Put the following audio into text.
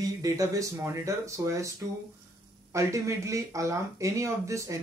The database monitor so as to ultimately alarm any of this.